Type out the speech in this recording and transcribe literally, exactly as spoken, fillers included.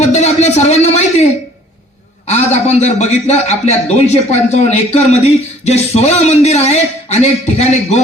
बद्दल आपल्या सर्वांना माहिती आहे. आज आपण जर बघितलं, आपल्या दोनशे पंचावन्न एकर मध्ये जे सोळा मंदिर आहे, अनेक ठिकाणी गो.